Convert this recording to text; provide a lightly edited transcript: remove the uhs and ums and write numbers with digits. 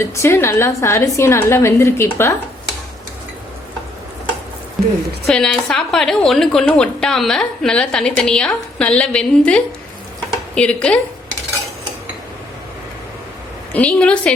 வச்சு நல்லா அரிசியும் நல்லா வெந்திருக்கு. இப்போ நான் சாப்பாடு ஒன்றுக்கு ஒன்று ஒட்டாமல் நல்லா தனித்தனியாக நல்லா வெந்து இருக்கு. நீங்களும்.